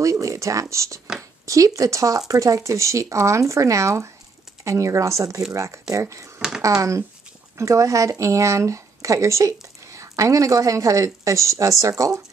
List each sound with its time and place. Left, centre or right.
0.0 s speech: right
1.4 s a sound: right
1.8 s speech: right